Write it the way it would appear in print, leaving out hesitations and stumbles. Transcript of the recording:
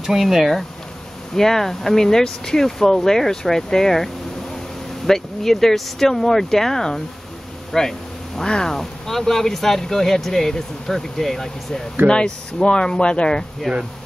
Between there. Yeah, I mean, there's two full layers right there. But there's still more down. Right. Wow. Well, I'm glad we decided to go ahead today. This is a perfect day, like you said. Good. Nice warm weather. Yeah. Good.